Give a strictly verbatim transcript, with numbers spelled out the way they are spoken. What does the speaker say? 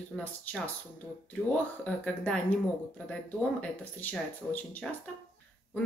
У нас с часу до трех, когда не могут продать дом, это встречается очень часто. У